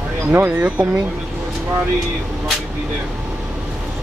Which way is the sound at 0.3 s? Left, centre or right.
Right.